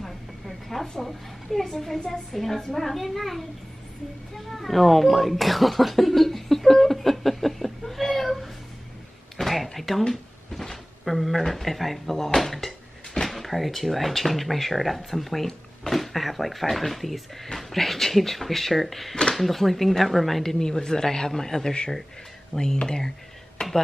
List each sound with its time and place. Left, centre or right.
0.0 s a sound: centre
0.9 s a woman's voice: centre
4.5 s a woman's voice: centre
20.4 s a man's voice: centre
22.8 s a man's voice: centre